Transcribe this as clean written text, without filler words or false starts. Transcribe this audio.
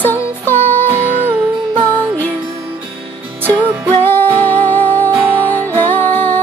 ทรงเฝ้ามองอยู่ ทุกเวลา